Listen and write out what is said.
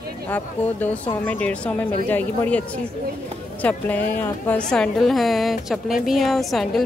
आपको 200 में 150 में मिल जाएगी। बड़ी अच्छी चप्पलें हैं यहाँ पर, सैंडल हैं, चप्पलें भी हैं और सैंडल।